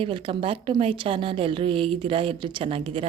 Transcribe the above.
Welcome back to my channel. ಎಲ್ಲರೂ ಹೇಗಿದ್ದೀರಾ? ಎಲ್ಲರೂ ಚೆನ್ನಾಗಿದ್ದೀರಾ?